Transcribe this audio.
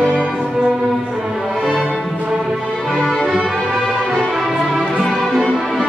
(no speech)